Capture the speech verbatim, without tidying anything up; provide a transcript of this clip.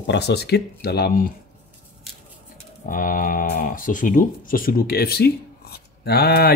Perasa sikit dalam uh, sesudu, sesudu K F C. Ah.